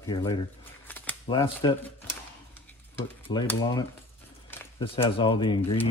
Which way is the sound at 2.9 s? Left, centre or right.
Centre.